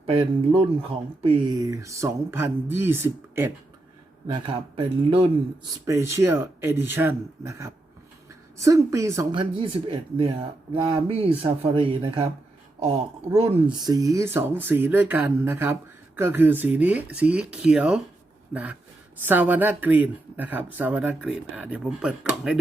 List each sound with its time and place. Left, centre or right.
0.0 s speech: right
5.8 s speech: centre